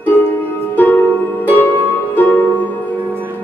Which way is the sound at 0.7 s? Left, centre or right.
Left.